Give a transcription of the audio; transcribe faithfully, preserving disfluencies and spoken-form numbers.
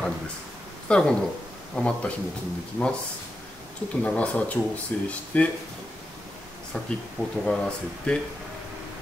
感じです。そしたら今度余った紐結んでいきます。ちょっと長さ調整して先っぽ尖らせて。